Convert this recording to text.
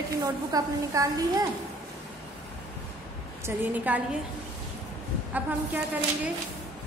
की नोटबुक आपने निकाल ली है, चलिए निकालिए। अब हम क्या करेंगे?